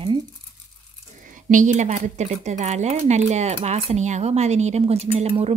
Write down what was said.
நெய்யில் வறுத்தெடுத்ததால் நல்ல வாசனையாகவும் அதே நேரம் கொஞ்சம் நல்ல மொறு.